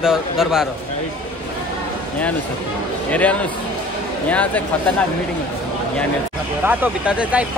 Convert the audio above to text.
दरबार हो। यहाँ हेर्नुहोस्, हेरिहाल्नुहोस्, यहाँ चाहिँ खतरनाक मिटिङ हुन्छ यहाँनिर। रातो भित्ता चाहिँ।